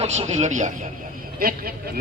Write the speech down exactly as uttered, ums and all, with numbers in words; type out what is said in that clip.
સુધી લડ્યા. એક.